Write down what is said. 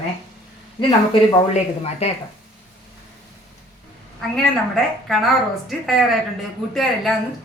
ഇനി നമുക്കൊരു ബൗളിലേക്ക് ഇത് മാറ്റാം കേട്ടോ. അങ്ങനെ നമ്മുടെ കണവ റോസ്റ്റ് തയ്യാറായിട്ടുണ്ട്. കൂട്ടുകാരെല്ലാം ഒന്ന്